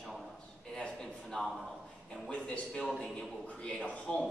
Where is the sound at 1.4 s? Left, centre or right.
Centre.